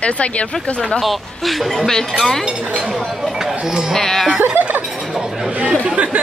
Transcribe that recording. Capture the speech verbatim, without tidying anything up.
Är du taggad på frukosten då? Ja. Bacon. Eh.